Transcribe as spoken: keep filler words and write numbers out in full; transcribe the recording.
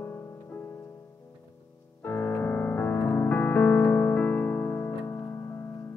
(no speech)